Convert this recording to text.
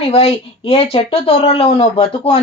ఏ చెట్టు తొర్రలోనూ బతుకు.